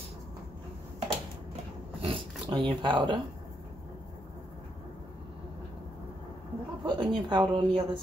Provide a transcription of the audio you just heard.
Onion powder. Did I put onion powder on the other